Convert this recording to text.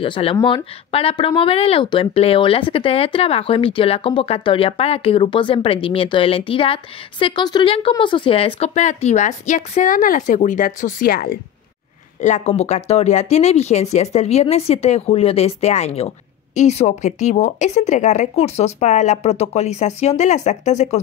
Salomón, para promover el autoempleo, la Secretaría de Trabajo emitió la convocatoria para que grupos de emprendimiento de la entidad se construyan como sociedades cooperativas y accedan a la seguridad social. La convocatoria tiene vigencia hasta el viernes 7 de julio de este año y su objetivo es entregar recursos para la protocolización de las actas de